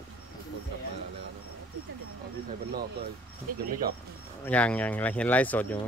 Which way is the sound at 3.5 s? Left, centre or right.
Right.